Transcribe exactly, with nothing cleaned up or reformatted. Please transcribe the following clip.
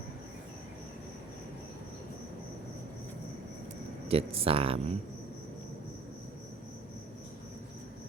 เจ็ดสาม